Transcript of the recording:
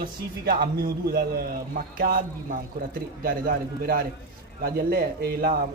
Classifica a meno 2 dal Maccabi, ma ancora 3 gare da recuperare la Diallè e la